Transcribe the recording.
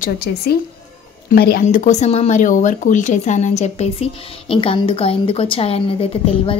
వచ్చేసి. మరి అందుకోసమా మరి ఓవర్ కూల్ చేశానని చెప్పేసి ఇంకా ఎందుకు వచ్చాయనేది అయితే తెలియదు.